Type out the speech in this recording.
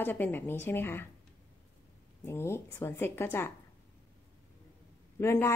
จะเป็นแบบนี้ใช่ไหมคะ อย่างนี้สวนเสร็จก็จะ เลื่อนได้